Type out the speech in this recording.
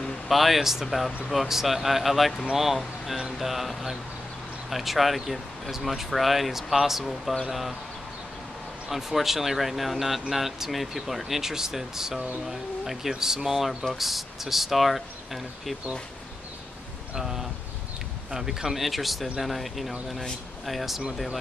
Biased about the books. I like them all, and I try to give as much variety as possible, but unfortunately right now not too many people are interested, so I give smaller books to start, and if people become interested, then I ask them would they like.